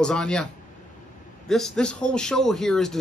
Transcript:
Lasagna. This whole show here is